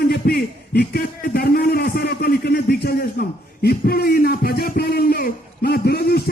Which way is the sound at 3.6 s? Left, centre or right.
Left.